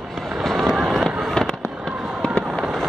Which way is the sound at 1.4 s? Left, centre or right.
Centre.